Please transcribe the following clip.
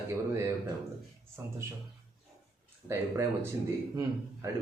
నాకు ఎవరి మీద ఏ అభిప్రాయం ఉండదు. సంతోషం. అంటే అభిప్రాయం వచ్చింది ఆల్రెడీ.